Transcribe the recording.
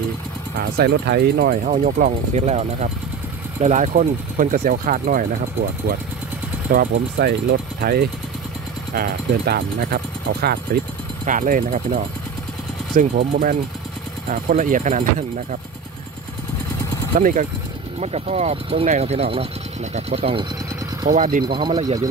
ใส่รถไถน้อย เฮายกร่องเสร็จแล้วนะครับ หลายๆ คนเพิ่นก็สิเอาคาดน้อยนะครับ กวด กวด แต่ว่าผมใส่รถไถเดินตามนะครับ เอาคาดติดคาดเลยนะครับพี่น้อง ซึ่งผมบ่แม่นคนละเอียดขนาดนั้นนะครับ ส่ำนี้ก็มันก็พอเบิ่งได้เนาะพี่น้องเนาะนะครับ บ่ต้อง เพราะว่าดินของเฮามันละเอียดอยู่